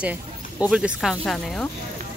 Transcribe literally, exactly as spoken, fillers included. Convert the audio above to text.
이제 오 불 discount 하네요.